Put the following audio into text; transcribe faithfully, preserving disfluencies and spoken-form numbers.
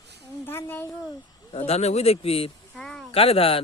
ধানের ধানে বুই দেখবি? হ্যাঁ। কারে ধান?